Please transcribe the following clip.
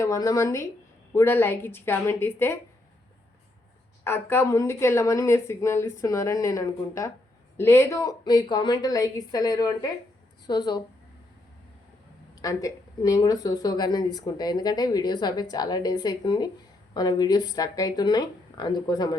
100 మంది కూడా లైక్ ఇచ్చి కామెంట్ ఇస్తే అక్క ముందుకెళ్ళమని మీరు సిగ్నల్ ఇస్తున్నారని నేను అనుకుంటా. లేదు మీ కామెంట్ లైక్ ఇస్తలేరు అంటే సో అంతే, నేను కూడా సోసోగానే తీసుకుంటా. ఎందుకంటే వీడియోస్ అయిపోయి చాలా డేస్ అవుతుంది, మన వీడియోస్ స్టక్ అవుతున్నాయి, అందుకోసం.